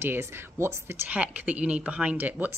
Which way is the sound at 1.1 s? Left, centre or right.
Right.